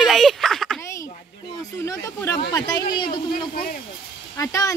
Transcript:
नहीं, सुनो तो पूरा, पता ही नहीं है तो तुम लोग को। हटाओ।